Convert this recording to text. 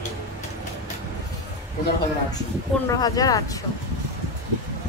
15,800। 15,800।